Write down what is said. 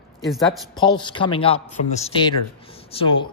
Is that's pulse coming up from the stator. So